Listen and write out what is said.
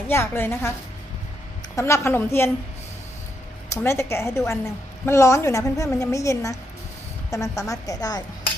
อยากเลยนะคะ สำหรับขนมเทียน ผมแม่จะแกะให้ดูอันหนึ่งมันร้อนอยู่นะเพื่อนๆมันยังไม่เย็นนะ แต่มันสามารถแกะได้